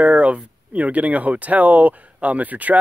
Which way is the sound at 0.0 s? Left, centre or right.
Right.